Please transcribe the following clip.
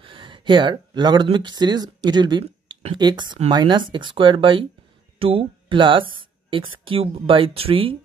Here logarithmic series, it will be x minus x square by 2 plus x cube by 3.